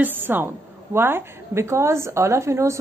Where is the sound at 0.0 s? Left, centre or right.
Right.